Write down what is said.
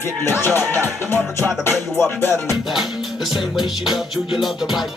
Getting a job now. Your mother tried to bring you up better than that. The same way she loved you, you loved her right.